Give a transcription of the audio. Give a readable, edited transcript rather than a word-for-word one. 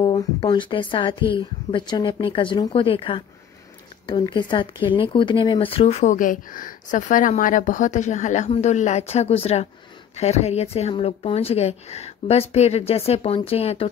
पहुंचते साथ ही बच्चों ने अपने कज़नों को देखा तो उनके साथ खेलने कूदने में मसरूफ़ हो गए। सफ़र हमारा बहुत अल्हम्दुलिल्लाह अच्छा गुज़रा, खैर खैरियत से हम लोग पहुंच गए। बस फिर जैसे पहुंचे हैं तो।